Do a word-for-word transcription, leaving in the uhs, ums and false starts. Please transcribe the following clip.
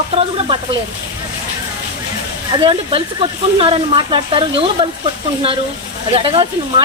ఒక్కరోజు కూడా బతకలేరు. అదేమంటే బలిసి కొట్టుకుంటున్నారని మాట్లాడతారు. ఎవరు బలిసి కొట్టుకుంటున్నారు? అది అడగాల్సిన మాట.